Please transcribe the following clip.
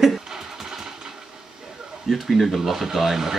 You've been doing a lot of dying, my friend.